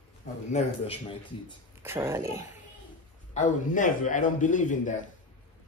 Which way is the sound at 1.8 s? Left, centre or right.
Centre.